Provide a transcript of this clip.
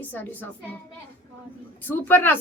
Sarees of super.